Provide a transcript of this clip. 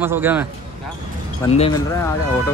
हो गया मैं, बंदे मिल रहे हैं आज ऑटो।